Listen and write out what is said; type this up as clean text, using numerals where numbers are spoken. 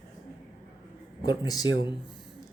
Cognitium.